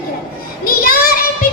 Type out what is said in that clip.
நீ யாரை?